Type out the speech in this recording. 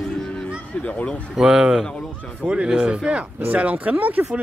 Les relances. Ouais. La relance, c'est un Faut les laisser faire. C'est à l'entraînement qu'il faut les.